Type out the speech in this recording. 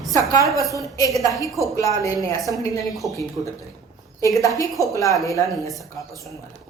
सकाळपासून एकदाही खोकला आलेला नाही असं म्हणेन आणि खोकीन कुठंतरी. एकदाही खोकला आलेला नाही आहे सकाळपासून मला.